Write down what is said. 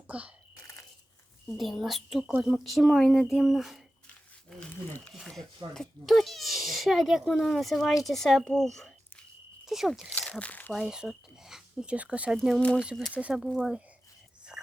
Дивна штука, от максимально дивна. Та точно, як воно називається, забув. Ти що ти забуваєш? От нічого сказати не можу, бо це забуваю.